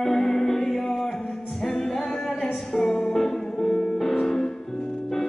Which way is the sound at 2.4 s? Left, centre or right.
Left.